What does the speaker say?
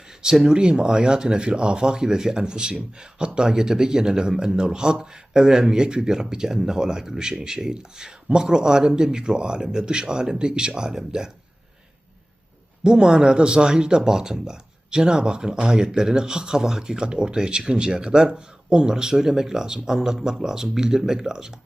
Senurihim ayatine fil afaki ve fi enfusihim hatta yetebeyyene lehum ennehu'l hak evlem yekfi bi rabbike ennehu ala kulli şeyin şehid. Makro alemde, mikro alemde, dış alemde, iç alemde. Bu manada zahirde, batında Cenab-ı Hakk'ın ayetlerini hak ve hakikat ortaya çıkıncaya kadar onlara söylemek lazım, anlatmak lazım, bildirmek lazım.